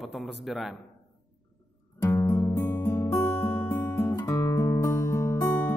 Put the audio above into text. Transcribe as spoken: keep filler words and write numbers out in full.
Потом разбираем.